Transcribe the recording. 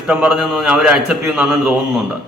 ഇഷ്ടം പറഞ്ഞെന്ന് അവർ അക്സെപ്റ്റ് ചെയ്യുന്ന അണ്ണന് തോന്നുന്നുണ്ട്.